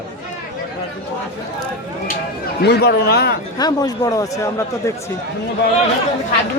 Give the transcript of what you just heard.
মুই পারো না। হ্যাঁ, মহিষ বড় আছে, আমরা তো দেখছি।